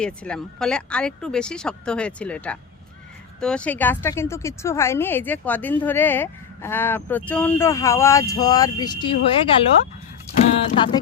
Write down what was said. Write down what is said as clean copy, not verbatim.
দিয়েছিলাম, ফলে আরেকটু বেশি শক্ত হয়েছিল এটা। তো সেই গাছটা কিন্তু কিচ্ছু হয়নি। এই যে কদিন ধরে প্রচণ্ড হাওয়া ঝড় বৃষ্টি হয়ে গেল, তাতে।